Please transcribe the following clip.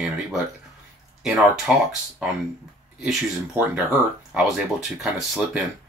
But in our talks on issues important to her, I was able to kind of slip in.